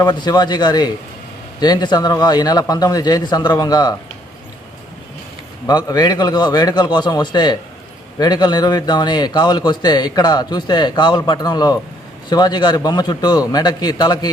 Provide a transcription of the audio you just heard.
ఛత్రపతి శివాజీ గారి జయంతి సందర్భంగా ఈ నెల 19 జయంతి సందర్భంగా వేడుకల కోసం వస్తే వేడుకలు నిర్వహిద్దామని కావలికి వస్తే ఇక్కడ చూస్తే కావలి పట్టణంలో శివాజీ గారి బొమ్మ చుట్టూ మెడకి తలకి.